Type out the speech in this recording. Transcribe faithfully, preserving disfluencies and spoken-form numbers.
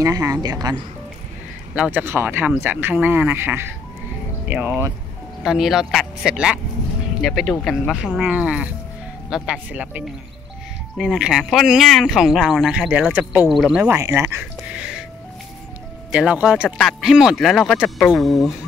นะคะ เดี๋ยวก่อน เราจะขอทำจากข้างหน้านะคะ เดี๋ยวตอนนี้เราตัดเสร็จแล้ว เดี๋ยวไปดูกันว่าข้างหน้า เราตัดเสร็จแล้วเป็นยังไง นี่นะคะผลงานของเรานะคะ เดี๋ยวเราจะปูเราไม่ไหวแล้ว เดี๋ยวเราก็จะตัดให้หมดแล้วเราก็จะปลู